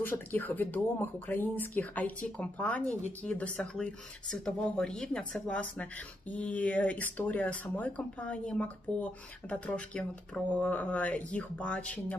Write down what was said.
Дуже таких відомих українських IT-компаній, які досягли світового рівня. Це, власне, і історія самої компанії MacPaw, та трошки от про їх бачення.